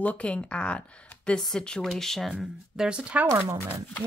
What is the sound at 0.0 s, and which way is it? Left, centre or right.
Speech, left.